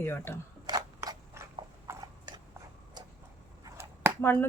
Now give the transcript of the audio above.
കേട്ടോ. മണ്ണ്.